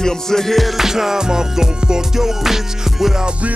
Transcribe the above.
Ahead of time, I'm gon' fuck your bitch without really.